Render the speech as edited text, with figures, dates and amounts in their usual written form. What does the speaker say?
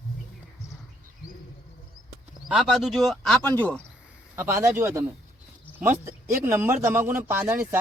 આ પાદું જુઓ, આ પણ જુઓ, આ પાદા જુઓ તમે, મસ્ત એક નંબર તમાકુના પાદાની.